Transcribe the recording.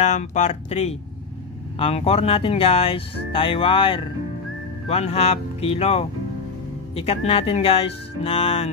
Part 3. Ang core natin guys, tie wire, 1/2 kilo. Ikat natin guys ng